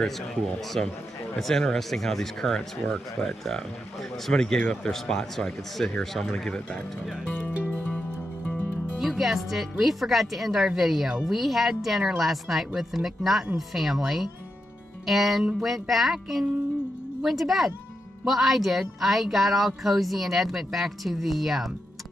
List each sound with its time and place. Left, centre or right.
0.0 s speech: centre
7.6 s music: left
8.5 s music: left
9.0 s speech: centre